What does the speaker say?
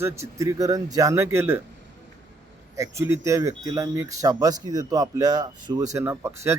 चित्रीकरण ज्यानं केलं, ॲक्च्युली त्या व्यक्तीला मी एक शाबासकी देतो आपल्या शिवसेना पक्षाच्या.